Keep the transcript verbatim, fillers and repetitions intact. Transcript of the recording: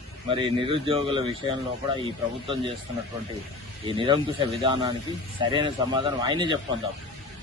మరి నిరుద్యోగుల విషయంలో కూడా ఈ ప్రభుత్వం చేస్తున్నటువంటి ఈ నిరంకుశ విధానానికి సరైన సమాధానం ఆయనే చెప్పుకుందాం.